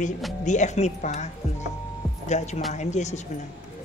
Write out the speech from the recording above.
Di FMIPA, gak cuma AMJ sih sebenarnya.